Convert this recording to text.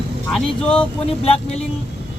आणि जो कोणी ब्लॅकमेलिंग.